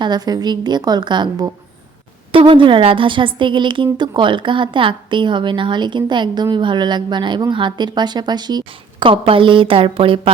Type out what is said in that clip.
সাদা ফেব্রিক দিয়ে কলকা আঁকবো। তো বন্ধুরা, রাধা সাজতে গেলে কিন্তু কলকা হাতে আঁকতেই হবে, না হলে কিন্তু একদমই ভালো লাগবে না। এবং হাতের পাশাপাশি কপালে, তারপরে।